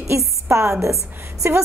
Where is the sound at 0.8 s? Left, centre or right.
Right.